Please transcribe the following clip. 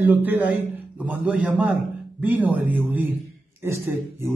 El hotel ahí, lo mandó a llamar. Vino el Yehudí, este Yehudí.